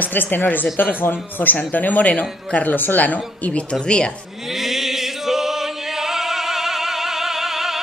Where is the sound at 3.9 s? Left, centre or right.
Centre.